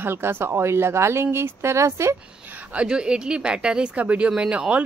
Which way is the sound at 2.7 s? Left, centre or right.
Centre.